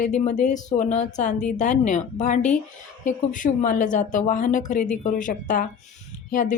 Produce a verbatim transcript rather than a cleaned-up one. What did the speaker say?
खरेदीमध्ये सोनं, चांदी, धान्य, भांडी हे खूप शुभ मानलं जातं. वाहनं खरेदी करू शकता. ह्या.